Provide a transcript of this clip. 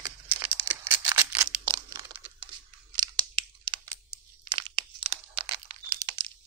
(no speech)